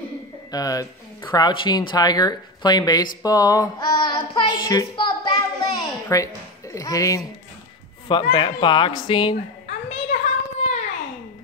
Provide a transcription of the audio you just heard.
Crouching tiger, playing baseball. Play baseball, ballet. Hitting, boxing. I made a home run.